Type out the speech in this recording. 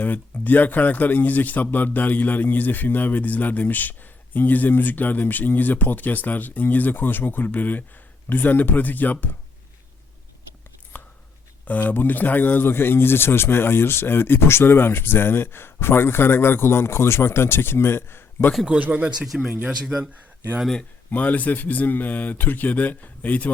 Evet, diğer kaynaklar İngilizce kitaplar, dergiler, İngilizce filmler ve diziler demiş. İngilizce müzikler demiş, İngilizce podcastler, İngilizce konuşma kulüpleri. Düzenli pratik yap. Bunun için her gün az okuyor, İngilizce çalışmaya ayır. Evet, ipuçları vermiş bize yani. Farklı kaynaklar kullan, konuşmaktan çekinme. Bakın, konuşmaktan çekinmeyin. Gerçekten yani maalesef bizim Türkiye'de eğitim